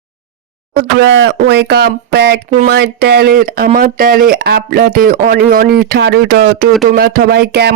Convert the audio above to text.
বন্ধুরা, welcome back to my channel. আমার চ্যানেলে আপনাদের অনেক অনেক স্বাগত। তো তোমরা সবাই কেমন?